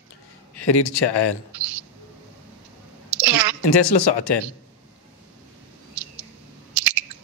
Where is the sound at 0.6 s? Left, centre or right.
Left.